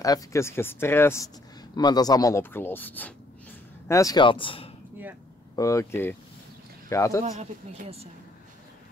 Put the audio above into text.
Even gestrest, maar dat is allemaal opgelost. Hè, schat? Ja. Oké. Gaat het? Waar heb ik mijn gsm?